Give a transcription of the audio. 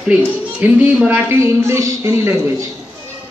Please, Hindi, Marathi, English, any language.